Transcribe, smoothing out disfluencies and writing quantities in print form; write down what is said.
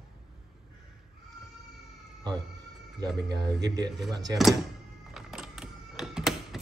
Rồi, giờ mình ghim điện cho các bạn xem nhé.